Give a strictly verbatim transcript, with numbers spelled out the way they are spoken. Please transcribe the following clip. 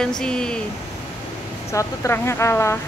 Sih. Satu terangnya kalah.